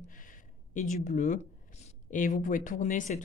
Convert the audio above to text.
et du bleu. Et vous pouvez tourner cet